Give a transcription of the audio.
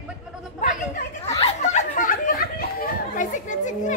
Ba't marunong pa kayo? May secret-secret.